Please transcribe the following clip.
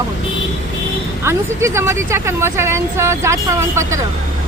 आहोत. अनुसूचित जमातीच्या कर्मचाऱ्यांचं जात प्रमाणपत्र.